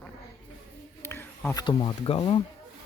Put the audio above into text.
Автомат Гала.